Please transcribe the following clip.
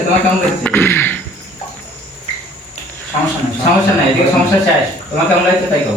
তোমার কেমন লাগছে? সমস্যা নাই। সমস্যা নাই, এদিকে সমস্যা শেষ। তোমার কেমন লাগছে তাই?